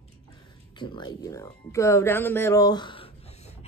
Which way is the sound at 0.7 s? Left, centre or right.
Centre.